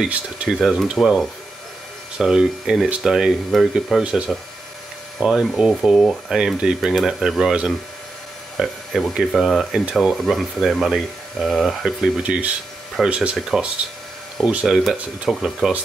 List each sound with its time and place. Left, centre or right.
0.0 s speech: centre
8.5 s speech: centre
12.2 s speech: centre
15.3 s speech: centre